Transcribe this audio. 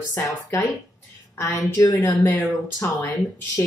Southgate, and during her mayoral time, she